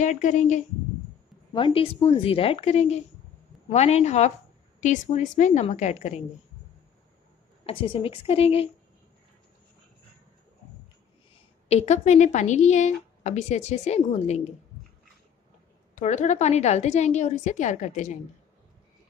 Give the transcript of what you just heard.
Add करेंगे, 1 teaspoon ज़ीरा add करेंगे, 1.5 टीस्पून इसमें नमक ऐड करेंगे। अच्छे से मिक्स करेंगे। 1 कप मैंने पानी लिया है। अब इसे अच्छे से गूंद लेंगे। थोड़ा थोड़ा पानी डालते जाएंगे और इसे तैयार करते जाएंगे।